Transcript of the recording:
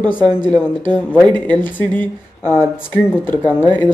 7Gயில் வந்துட்டு wide LCD screen கொடுத்துருக்காங்க.